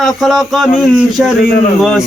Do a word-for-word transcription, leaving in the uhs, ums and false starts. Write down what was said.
খালাক, মিন শাররি।